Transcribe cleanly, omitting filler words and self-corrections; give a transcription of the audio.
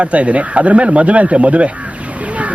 ಆಡ್ತಾ ಇದ್ದೀನಿ, ಅದ್ರ ಮೇಲೆ ಮದುವೆ ಅಂತೆ ಮದುವೆ.